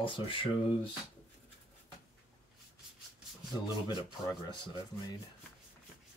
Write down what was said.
Also shows the little bit of progress that I've made.